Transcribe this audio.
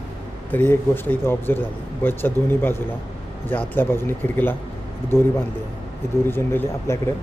तरी एक गोष्ट इथं ऑब्झर्व झाली, बसच्या दोन्ही बाजूला, म्हणजे आतल्या बाजूने खिडकीला एक दोरी बांधली आहे. ही दोरी जनरली आपल्याकडे.